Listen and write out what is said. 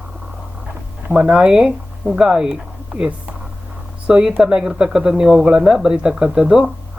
ಮನಾಯೆ ಗಾಯೆ. S, so ಈ ಥರನಾಗಿರ್ತಕ್ಕಂಥದ್ದು ನೀವು ಅವುಗಳನ್ನು ಬರೀತಕ್ಕಂಥದ್ದು.